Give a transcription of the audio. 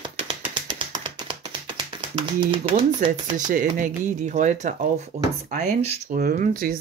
Die grundsätzliche Energie, die heute auf uns einströmt, die